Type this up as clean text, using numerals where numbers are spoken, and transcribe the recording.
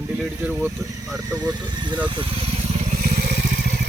വണ്ടിയിലിടിച്ചൊരു പോത്ത്, അടുത്ത പോത്ത് ഇതിനകത്ത്.